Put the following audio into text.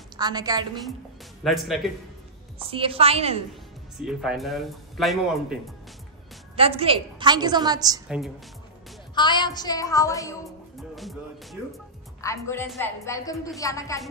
Unacademy. Let's crack it. CA Final. CA Final. Climb a mountain. That's great. Thank you so much. Thank you. Hi Akshay, how are you? Hello, I'm good. You? I'm good as well. Welcome to the Unacademy.